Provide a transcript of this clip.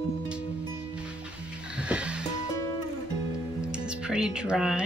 It's pretty dry.